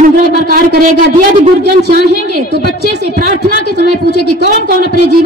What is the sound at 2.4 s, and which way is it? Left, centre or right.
A woman's voice, right.